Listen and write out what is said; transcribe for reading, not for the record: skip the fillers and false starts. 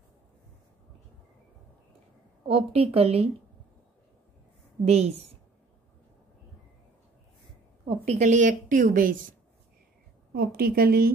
Optically base, optically active base, optically.